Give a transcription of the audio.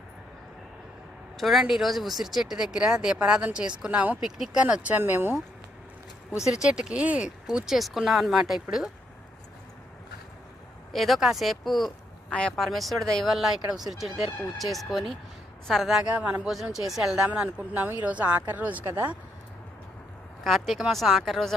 చూడండి, ఈరోజు ఉసిరి చెట్టు దగ్గర దీపారాధన చేసుకున్నాము. పిక్నిక్ అని వచ్చాము మేము. ఉసిరి చెట్టుకి పూజ చేసుకున్నాం అనమాట. ఇప్పుడు ఏదో కాసేపు ఆ పరమేశ్వరుడి దయ వల్ల ఇక్కడ ఉసిరి చెట్టు దగ్గర పూజ చేసుకొని సరదాగా వనభోజనం చేసి వెళ్దామని అనుకుంటున్నాము. ఈరోజు ఆఖరి రోజు కదా, కార్తీక మాసం ఆఖరి రోజు.